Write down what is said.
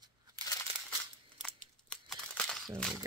So we